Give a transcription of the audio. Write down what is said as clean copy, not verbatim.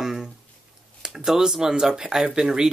Those ones are, I've been reading.